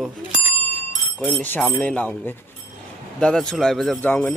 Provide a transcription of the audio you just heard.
कोई नहीं, शाम में नहाऊंगे, दादा छुलाए जब जाऊंगे ना।